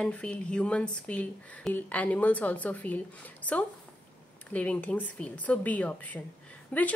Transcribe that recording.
Feel, humans feel, animals also feel. So living things feel. So B option. Which